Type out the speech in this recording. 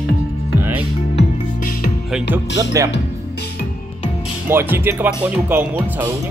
Đấy. Hình thức rất đẹp. Mọi chi tiết các bác có nhu cầu muốn sở hữu những